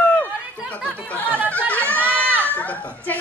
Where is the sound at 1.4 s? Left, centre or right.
Left.